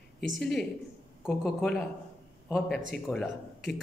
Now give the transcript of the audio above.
इसीलिए Coca Cola और Pepsi Cola की।